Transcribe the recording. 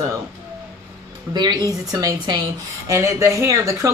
So very easy to maintain. And the